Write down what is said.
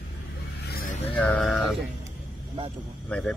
Này phải 30. Này phải.